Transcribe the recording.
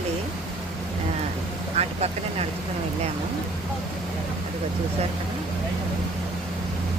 అటు పక్కనే నడుచుకుని వెళ్ళాము. అదిగో చూసారు కదా.